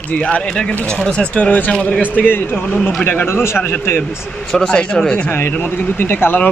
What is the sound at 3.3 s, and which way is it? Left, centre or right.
Speech, left.